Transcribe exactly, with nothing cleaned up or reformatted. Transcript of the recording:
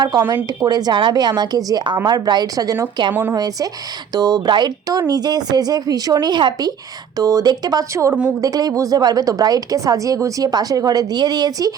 Comment করে জানাবে আমাকে যে আমার ব্রাইড সাজানো কেমন হয়েছে। তো ব্রাইড তো নিজে সেজে ভীষণই হ্যাপি, তো দেখতে পাচ্ছ ওর মুখ দেখলেই বুঝতে পারবে। তো ব্রাইডকে সাজিয়ে গুছিয়ে পাশের ঘরে দিয়ে দিয়েছি।